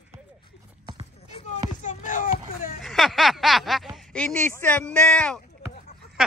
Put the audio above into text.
He gonna need some milk after that. He needs some milk.